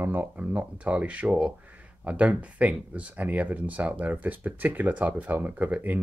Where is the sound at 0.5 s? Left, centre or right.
Right.